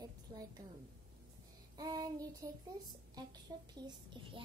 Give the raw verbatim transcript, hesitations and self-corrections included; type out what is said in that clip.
It's like, um, and you take this extra piece if you